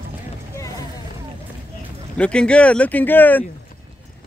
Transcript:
Looking good, looking good.